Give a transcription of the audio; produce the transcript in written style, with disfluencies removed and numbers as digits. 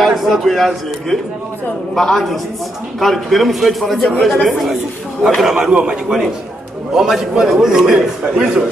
Tweyanzege ba artists. Kale tugende mufune ekifaananyi kya president. Akuna maluwa Magic Quality. Wa Magic Quality. Wizo.